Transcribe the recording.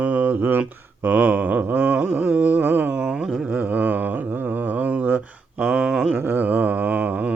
ఆ.